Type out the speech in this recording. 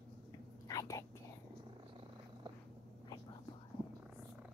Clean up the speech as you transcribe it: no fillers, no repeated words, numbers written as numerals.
Hi, Titan. Hi, Bubbles.